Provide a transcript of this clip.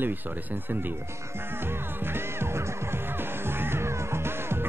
Televisores encendidos.